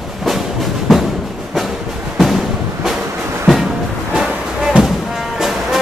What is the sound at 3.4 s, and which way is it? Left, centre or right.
Music, centre.